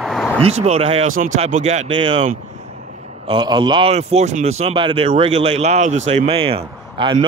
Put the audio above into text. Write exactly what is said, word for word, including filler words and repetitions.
You supposed to have some type of goddamn uh, a law enforcement or somebody that regulate laws to say, ma'am, I know.